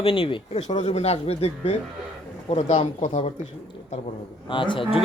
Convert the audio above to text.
নিবে? এটা সরজমিনে আসবে, দেখবে, পরে দাম কথাবার্তা তারপরে হবে। আচ্ছা।